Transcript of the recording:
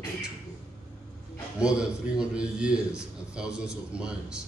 Otubo. More than 300 years and thousands of miles.